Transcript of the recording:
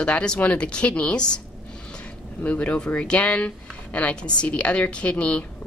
So that is one of the kidneys. Move it over again, and I can see the other kidney.